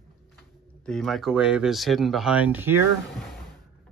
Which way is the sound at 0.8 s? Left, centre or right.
Centre.